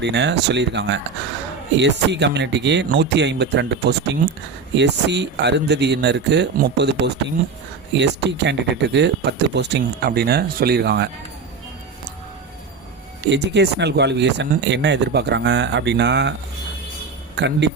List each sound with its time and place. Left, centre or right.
0.0 s speech: right
13.3 s speech: right
17.3 s speech: right